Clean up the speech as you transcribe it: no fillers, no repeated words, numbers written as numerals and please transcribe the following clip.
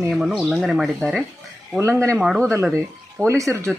ನಿಯಮವನ್ನು ಉಲ್ಲಂಘನೆ ಮಾಡಿದ್ದಾರೆ. ಉಲ್ಲಂಘನೆ ಮಾಡುವುದಲ್ಲದೆ ಪೊಲೀಸರ ಜೊತೆ.